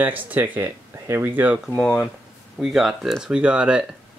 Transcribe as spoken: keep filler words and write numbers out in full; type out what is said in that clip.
Next ticket. Here we go. Come on. We got this. We got it.